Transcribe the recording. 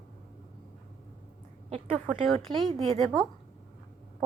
একটু ফুটে উঠলেই দিয়ে দেব।